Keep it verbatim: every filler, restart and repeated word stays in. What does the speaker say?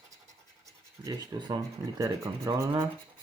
Gdzieś tu są litery kontrolne.